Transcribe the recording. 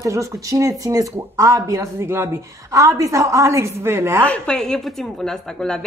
Jos cu cine țineți, cu Abi, era să zic Labi, Abi sau Alex Velea? Păi e puțin bun asta cu Labi.